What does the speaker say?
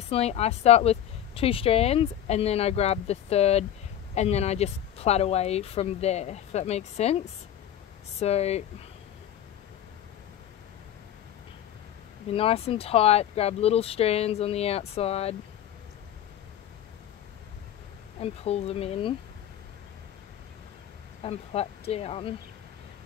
Personally, I start with two strands and then I grab the third and then I just plait away from there, if that makes sense. So be nice and tight, grab little strands on the outside and pull them in and plait down.